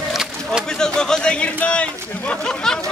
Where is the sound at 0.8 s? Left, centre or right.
Centre.